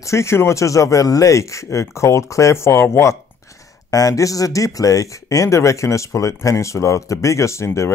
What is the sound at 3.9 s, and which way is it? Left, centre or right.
Speech, left.